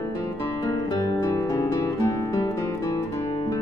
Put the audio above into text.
(no speech)